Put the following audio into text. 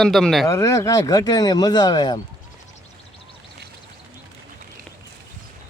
તમને? અરે કાંઈ ઘટે નહીં, મજા આવે એમ.